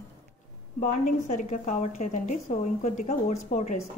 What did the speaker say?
Bonding సరిగ్గా కావట్లేదండి, so ఇంకొద్దిగా ఓట్స్ పౌడర్ వేసుకుందాం.